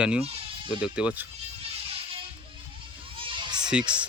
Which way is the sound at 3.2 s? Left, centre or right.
Right.